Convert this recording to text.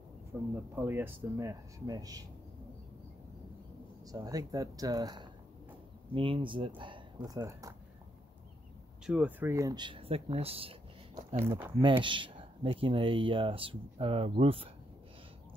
from the polyester mesh. So I think that means that with a 2 or 3 inch thickness and the mesh making a roof.